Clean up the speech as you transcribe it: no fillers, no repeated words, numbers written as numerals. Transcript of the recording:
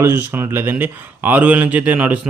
చూసుకున్నట్లయితే అండి 6,000 నుంచి అయితే నడుస్తుంది.